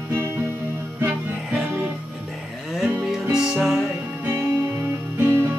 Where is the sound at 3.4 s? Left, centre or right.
Centre.